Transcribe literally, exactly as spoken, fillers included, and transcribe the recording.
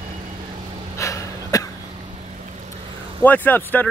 What's up, Stutter?